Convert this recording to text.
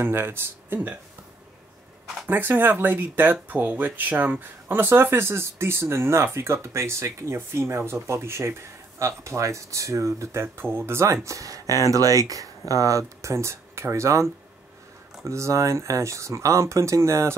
In there, it's in there. Next we have Lady Deadpool, which on the surface is decent enough. You got the basic, you know, female sort of body shape applied to the Deadpool design, and the leg print carries on the design, and she's got some arm printing there.